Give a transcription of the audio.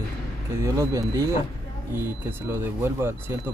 Que Dios los bendiga y que se lo devuelva al ciento.